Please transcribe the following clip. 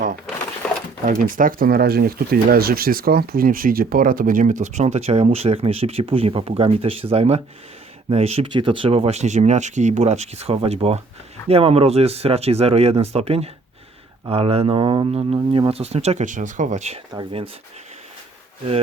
O. Tak więc tak, to na razie niech tutaj leży wszystko. Później przyjdzie pora, to będziemy to sprzątać, a ja muszę jak najszybciej, później papugami też się zajmę. Najszybciej to trzeba właśnie ziemniaczki i buraczki schować, bo nie ma mrozu, jest raczej 0,1 stopień. Ale no nie ma co z tym czekać, trzeba schować. Tak więc.